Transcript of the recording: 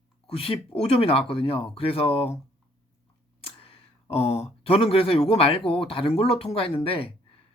95점이 나왔거든요. 그래서 저는 그래서 요거 말고 다른 걸로 통과했는데.